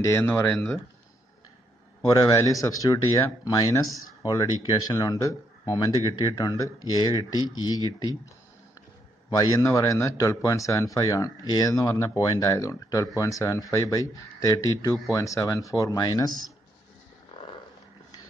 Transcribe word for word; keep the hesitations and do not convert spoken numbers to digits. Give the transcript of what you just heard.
A എന്ന് പറയുന്നത് ഓരോ വാല്യൂ സബ്സ്റ്റിറ്റ്യൂട്ട് ചെയ്യുക. മൈനസ് ഓൾറെഡി ഇക്വേഷനിലുണ്ട്, മൊമെൻറ്റ് കിട്ടിയിട്ടുണ്ട്, എ കിട്ടി, ഇ കിട്ടി. വൈ എന്ന് പറയുന്നത് twelve point seven five ആണ്. എ എന്ന് പറഞ്ഞ പോയിന്റ് ആയതുകൊണ്ട് twelve point seven five by thirty two point seven four minus.